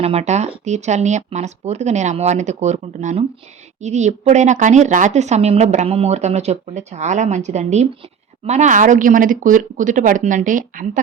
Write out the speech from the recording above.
అనమాట. తీర్చాలని మనస్ఫూర్తిగా నేను అమ్మవారిని అయితే కోరుకుంటున్నాను. ఇది ఎప్పుడైనా కానీ రాత్రి సమయంలో బ్రహ్మ ముహూర్తంలో చెప్పుకుంటే చాలా మంచిదండి. మన ఆరోగ్యం అనేది కుదుట పడుతుందంటే అంత.